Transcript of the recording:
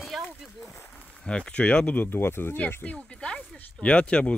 Я убегу. А что, я буду отдуваться за тебя, что ли? Нет, ты убегаешь или что? Я от тебя буду.